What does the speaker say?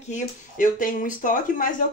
Aqui eu tenho um estoque, mas eu